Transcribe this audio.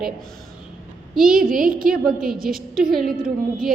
ಈ ರೇಖೆಯ ಬಗ್ಗೆ ಎಷ್ಟು ಹೇಳಿದರೂ ಮುಗಿಯ.